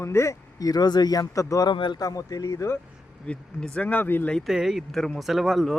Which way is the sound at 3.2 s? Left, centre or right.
Centre.